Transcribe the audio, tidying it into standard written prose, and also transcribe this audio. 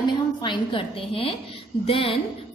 में हम फाइंड करते हैं, then.